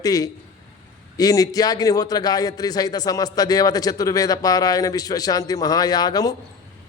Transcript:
ఈ నిత్యాగ్నిహోత్ర గాయత్రి సహిత సమస్త దేవత చతుర్వేద పారాయణ విశ్వశాంతి మహాయాగము.